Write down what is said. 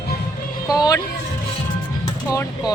Cone cone.